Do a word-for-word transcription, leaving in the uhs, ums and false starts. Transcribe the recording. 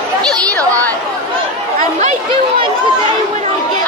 You eat a lot. I might do one today when I get